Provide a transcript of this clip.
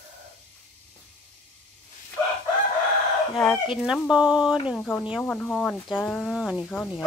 อยากกินนำบ่ นึ่งข้าวเหนียวฮ้อนๆ จ้า นี่ข้าวเหนีย